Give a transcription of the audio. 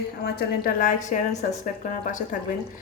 আমার চ্যানেলটা like, share and subscribe করার পাশে থাকবেন।